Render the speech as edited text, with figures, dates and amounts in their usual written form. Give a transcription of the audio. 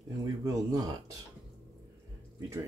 And we will not be draining.